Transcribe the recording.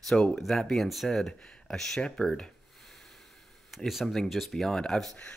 So that being said, a shepherd is something just beyond.